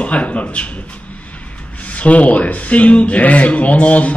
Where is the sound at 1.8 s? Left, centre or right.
Left.